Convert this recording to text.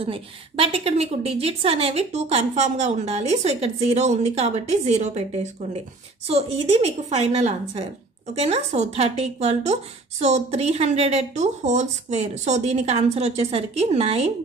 But ఇక్కడ మీకు digits అనేవి 2 కన్ఫామ్గా ఉండాలి. సో ఇక్కడ 0 ఉంది కాబట్టి 0 పెట్టేసుకోండి. సో ఇది మీకు ఫైనల్ ఆన్సర్. ఓకేనా? So 30 equal to so 302 whole square. So దీనికి ఆన్సర్ వచ్చేసరికి 9.